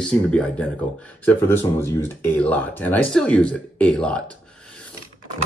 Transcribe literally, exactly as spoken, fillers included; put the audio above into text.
Seem to be identical, except for this one was used a lot, and I still use it a lot.